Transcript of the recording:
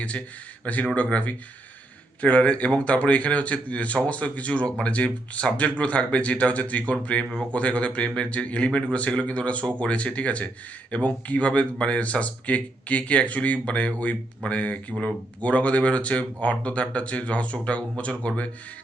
নিয়েছে, মানে সিনেমাটোগ্রাফি ট্রেলারে। এবং তারপরে এখানে হচ্ছে সমস্ত কিছু মানে যে সাবজেক্টগুলো থাকবে, যেটা হচ্ছে ত্রিকোণ প্রেম এবং কোথায় কোথায় প্রেমের যে এলিমেন্টগুলো সেগুলো কিন্তু ওরা শো করেছে, ঠিক আছে। এবং কীভাবে মানে কে কে কে অ্যাকচুয়ালি মানে ওই মানে কী বলবো গৌরাঙ্গদেবের হচ্ছে অন্তর্ধানটা হচ্ছে রহস্যটা উন্মোচন করবে।